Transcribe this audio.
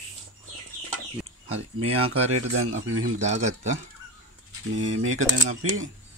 හරි, මේ ආකාරයට දැන් අපි මෙහෙම දාගත්තා. මේක දැන් අපි